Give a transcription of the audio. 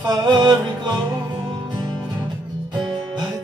Fiery glow.